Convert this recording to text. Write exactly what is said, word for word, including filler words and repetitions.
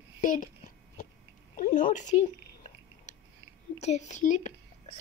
Did not see the slip.